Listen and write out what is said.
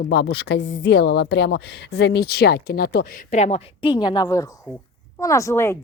Бабушка сделала прямо замечательно, то прямо піня наверху. Вона ж леді.